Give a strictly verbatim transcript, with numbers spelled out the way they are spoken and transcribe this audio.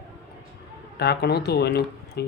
ઢાંકણું હતું એનું.